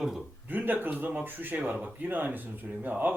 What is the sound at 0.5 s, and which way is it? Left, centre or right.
Speech, right.